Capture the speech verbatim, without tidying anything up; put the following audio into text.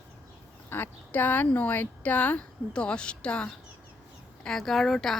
আটটা, নয়টা, দশটা, এগারোটা।